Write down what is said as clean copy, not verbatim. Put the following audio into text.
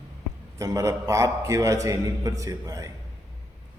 તમારા પાપ કેવા છે એની પર છે ભાઈ.